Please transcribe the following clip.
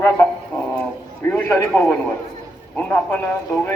पियुष आणि पवनवर. म्हणून आपण दोघे.